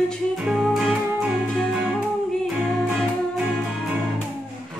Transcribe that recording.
तुझको चाहूंगी।